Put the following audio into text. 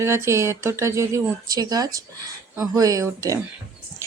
গাছ এতটা যদি উচ্ছে গাছ হয়ে ওঠে।